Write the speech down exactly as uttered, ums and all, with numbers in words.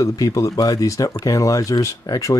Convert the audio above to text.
Of the people that buy these network analyzers actually.